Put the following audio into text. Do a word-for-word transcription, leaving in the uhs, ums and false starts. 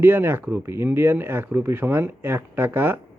Indian এক rupee, Indian এক rupee সমান এক টাকা।